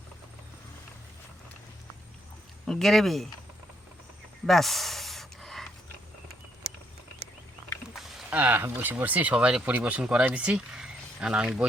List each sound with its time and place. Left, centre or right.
2.6 s speech: centre
4.4 s a sound: centre
7.9 s rowboat: centre
8.3 s speech: right